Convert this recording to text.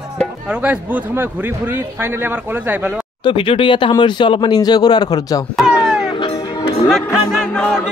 আৰু গাইজ, বহুত সময় ঘূৰি ফুৰি ফাইনেলি আমাৰ কলেজ আহি পালোঁ। তো ভিডিঅ'টো ইয়াতে সামৰিছোঁ, অলপমান এনজয় কৰোঁ আৰু ঘৰত যাওঁ।